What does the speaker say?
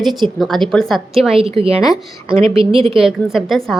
പ്രവചിച്ചിരുന്നു. അതിപ്പോൾ സത്യമായിരിക്കുകയാണ്. അങ്ങനെ ബിന്നി ഇത് കേൾക്കുന്ന സമയത്ത്.